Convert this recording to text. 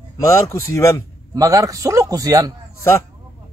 Magaarku siiban. Magaarka suluk kusiyan. Sa.